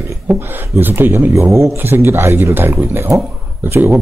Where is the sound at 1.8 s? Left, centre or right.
Right.